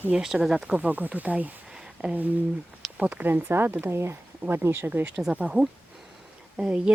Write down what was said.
Jeszcze dodatkowo go tutaj podkręca, dodaje ładniejszego jeszcze zapachu.